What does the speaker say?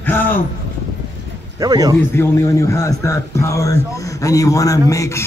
Hell. Here we go. He's the only one who has that power, and you want to make